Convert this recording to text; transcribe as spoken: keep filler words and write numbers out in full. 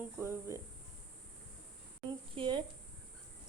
করবে। শেয়ার।